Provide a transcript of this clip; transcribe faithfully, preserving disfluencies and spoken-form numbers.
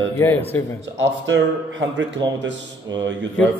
Yeah, yeah, seven. So after hundred kilometers, uh, you drive.